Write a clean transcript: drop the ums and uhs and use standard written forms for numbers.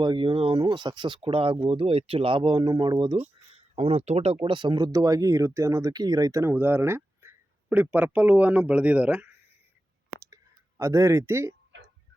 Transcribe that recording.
ಅವನು ಸಕ್ಸಸ್ ಕೂಡ ಆಗ್ಬೋದು, ಹೆಚ್ಚು ಲಾಭವನ್ನು ಮಾಡ್ಬೋದು, ಅವನ ತೋಟ ಕೂಡ ಸಮೃದ್ಧವಾಗಿ ಇರುತ್ತೆ ಅನ್ನೋದಕ್ಕೆ ಈ ರೈತನೇ ಉದಾಹರಣೆ. ನೋಡಿ, ಪರ್ಪಲ್ ಹೂವನ್ನು ಬೆಳೆದಿದ್ದಾರೆ. ಅದೇ ರೀತಿ.